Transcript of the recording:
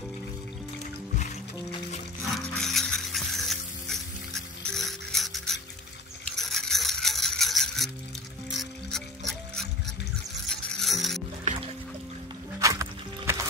(no speech)